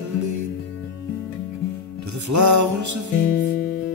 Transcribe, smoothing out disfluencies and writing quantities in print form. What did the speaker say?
Lead to the flowers of youth.